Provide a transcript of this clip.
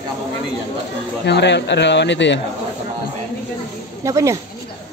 Kampung ini yang relawan itu ya. Kenapa?